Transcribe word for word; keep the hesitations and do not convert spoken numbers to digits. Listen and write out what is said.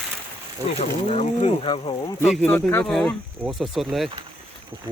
นี่ครับผมน้ำผึ้งครับผม นี่คือน้ำผึ้ง สดๆครับ แท้ๆเลยโอ้สดๆเลย โอ้โห